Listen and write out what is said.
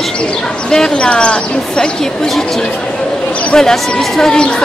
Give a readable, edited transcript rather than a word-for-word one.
Vers une fin qui est positive. Voilà, c'est l'histoire d'une